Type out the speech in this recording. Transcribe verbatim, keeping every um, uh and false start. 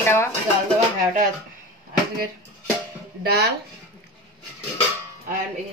দেওয়া, জাল দেওয়া। হ্যাঁ, ওটা আজকের ডাল আর।